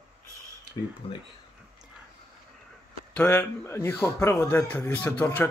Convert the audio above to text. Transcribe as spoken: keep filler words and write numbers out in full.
i po nekih. To je njihovo prvo dete, vi ste to čekali.